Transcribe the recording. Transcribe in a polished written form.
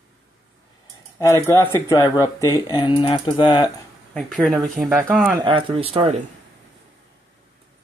I had a graphic driver update, and after that, my computer never came back on after restarted.